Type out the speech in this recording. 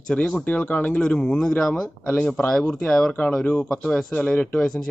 ചെറിയ കുട്ടികൾക്കാണെങ്കിൽ ഒരു 3 ഗ്രാം, അല്ലെങ്കിൽ പ്രായപൂർത്തിയായവർക്കാണ് ഒരു 10 വയസ്സ് അല്ലെങ്കിൽ 8 വയസ്സിന്.